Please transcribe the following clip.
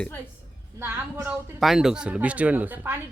না, আমগোড়া অতিরিক্ত পানি ঢুকছিল, বৃষ্টি পানি ঢুকছিল। পানি।